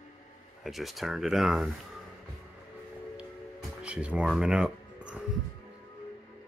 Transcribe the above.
I just turned it on. She's warming up.